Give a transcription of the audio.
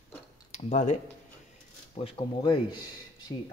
Vale, pues como veis, sí,